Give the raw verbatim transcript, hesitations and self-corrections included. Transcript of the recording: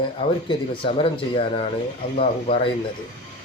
അവർക്കെതിരെ സമരം ചെയ്യാനാണ് അള്ളാഹു പറയുന്നത്.